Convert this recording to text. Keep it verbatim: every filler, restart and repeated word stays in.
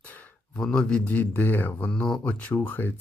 Воно відійде, воно очухається.